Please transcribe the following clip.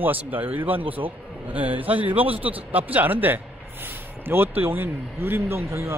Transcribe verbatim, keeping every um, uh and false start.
것 같습니다. 요 일반 고속. 예, 사실 일반 고속도 나쁘지 않은데 이것도 용인 유림동 경유.